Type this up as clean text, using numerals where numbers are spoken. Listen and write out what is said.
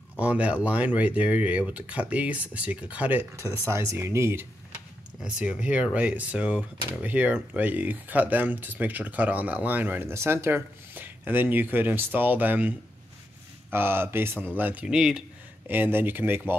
On that line right there, you're able to cut these, so you could cut it to the size that you need. And see over here, right? So, and over here, right, you can cut them. Just make sure to cut it on that line right in the center. And then you could install them based on the length you need, and then you can make